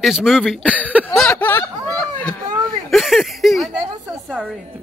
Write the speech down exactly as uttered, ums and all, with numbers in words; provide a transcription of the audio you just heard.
It's movie. Oh, it's moving. I'm ever so sorry.